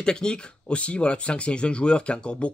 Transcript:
Technique aussi, voilà, tu sens que c'est un jeune joueur qui a encore beaucoup.